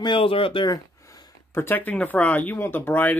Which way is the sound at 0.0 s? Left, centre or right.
Left.